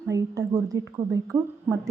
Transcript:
ಲೈಟಾಗಿ ಹುರಿದಿಟ್ಕೋಬೇಕು. ಮತ್ತು.